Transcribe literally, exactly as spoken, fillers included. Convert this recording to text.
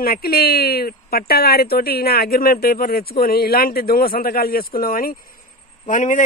నకిలీ పట్టాదారితోటి ఈయన agreement paper తెచ్చుకొని ఇలాంటి దొంగ సంతకాలు చేసుకున్నామని వాని మీద.